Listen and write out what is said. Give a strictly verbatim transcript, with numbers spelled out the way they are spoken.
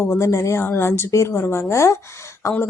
வந்து நிறைய ஆள் அஞ்சு பேர் வருவாங்க. அவங்களுக்கு.